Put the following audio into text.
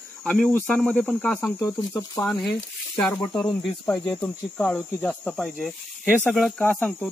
आम्ही ऊसांमध्ये पण का सांगतो तुमचं पान हे 4 बोटं रुंदीच पाहिजे, तुमची काळोखी जास्त पाहिजे, हे सगळं का सांगतो?